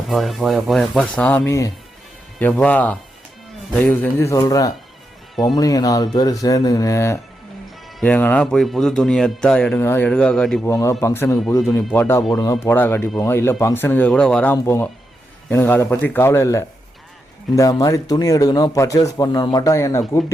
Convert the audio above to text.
எப்பா எப்பா எப்பா எப்பா சாமி, எப்பா தயவு செஞ்சு சொல்கிறேன், பொம்பளைங்க 4 பேர் சேர்ந்துங்கன்னு எங்கன்னா போய் புது துணி எடுத்தா எடுங்க, எடுக்கா காட்டி போங்க. ஃபங்க்ஷனுக்கு புது துணி போட்டால் போடுங்க, போடா காட்டி போங்க. இல்லை ஃபங்க்ஷனுக்கு கூட வராமல் போங்க, எனக்கு அதை பற்றி கவலை இல்லை. இந்த மாதிரி துணி எடுக்கணும், பர்ச்சேஸ் பண்ணணும் மட்டும் என்னை கூப்பிட்டு.